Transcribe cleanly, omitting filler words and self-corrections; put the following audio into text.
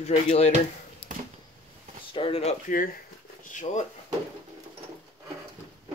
Regulator. Start it up here. Show it.